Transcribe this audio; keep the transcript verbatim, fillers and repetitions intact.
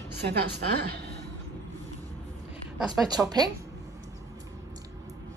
So that's that. That's my topping.